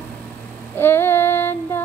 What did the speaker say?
And